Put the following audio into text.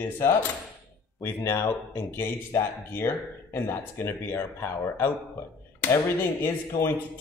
This up, we've now engaged that gear, and that's going to be our power output. Everything is going to